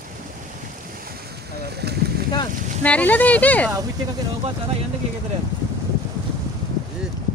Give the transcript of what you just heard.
මැරිලාද හිටියේ? අහුවෙච්ච එක කියලා ඔබත් අරන් යන්න ගියේ ගෙදර.